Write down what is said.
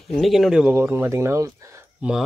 இன்றைக்கி என்னுடைய பகவான் பார்த்தீங்கன்னா,